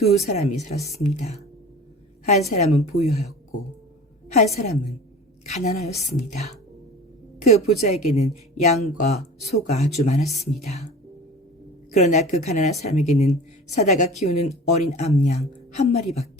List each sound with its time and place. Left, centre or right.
0.0 s speech: left
4.5 s speech: left